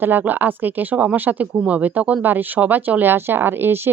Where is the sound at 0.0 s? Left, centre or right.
Right.